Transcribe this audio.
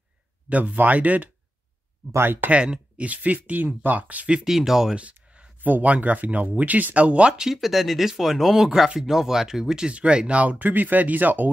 divided by 10 is 15 bucks, $15 for one graphic novel, which is a lot cheaper than it is for a normal graphic novel, actually, which is great. Now, to be fair, these are old.